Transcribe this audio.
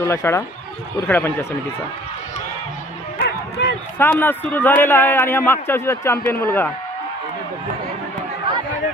शाळा कुरखेडा पंचायत समितीचा सामना सुरू झालेला आहे आणि हा मागच्या वर्षीचा चॅम्पियन मुलगा.